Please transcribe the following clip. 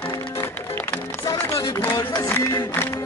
Sors les mains des poches, vas-y.